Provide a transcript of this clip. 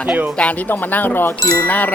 คิว การที่ต้องมานั่งรอคิวหน้า